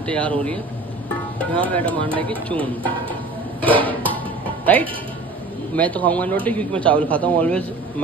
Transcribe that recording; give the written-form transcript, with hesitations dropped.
तैयार हो रही है। यहाँ मैडम आने की चून, राइट। मैं तो खाऊंगा रोटी क्योंकि मैं चावल खाता हूँ ऑलवेज।